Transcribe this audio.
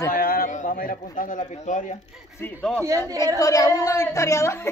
Vamos a ir apuntando la victoria. Sí, dos. Victoria 1, victoria 2.